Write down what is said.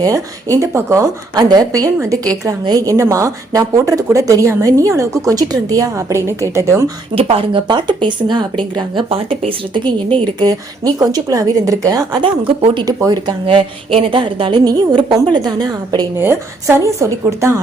இந்த பக்கம் அந்த பியன் வந்து கேட்குறாங்க, என்னம்மா நான் போடுறது கூட தெரியாம நீ அளவுக்கு கொஞ்சிட்டு இருந்தியா அப்படின்னு கேட்டதும், இங்க பாருங்க பார்த்து பேசுங்க அப்படிங்கிறாங்க. பார்த்து பேசுறதுக்கு என்ன இருக்கு, நீ கொஞ்சம் குழாவி இருந்திருக்க, அதான் அவங்க போட்டிட்டு போயிருக்காங்க, என்னதான் இருந்தாலும் நீ ஒரு பொம்பளை தானே அப்படின்னு சரியா சொல்லி கொடுத்தா.